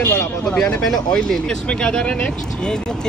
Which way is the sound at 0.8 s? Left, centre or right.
Centre.